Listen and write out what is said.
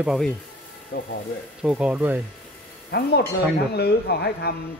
เปล่าพี่ โซ่คอด้วย โชว์คอด้วย ทั้งหมดเลย ทั้งหมด ทั้งรื้อเขาให้ทำ